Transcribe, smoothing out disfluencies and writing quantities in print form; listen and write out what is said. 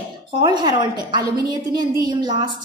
Whole Heroult അലുമിനിയത്തിന് എന്ത് ചെയ്യും? Last.